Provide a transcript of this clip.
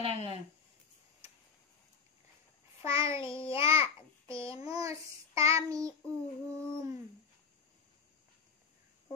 Falya'ti mustami'uhum.